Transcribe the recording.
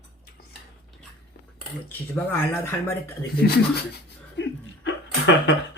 뭐 지지바가 알라도 할 말이 따.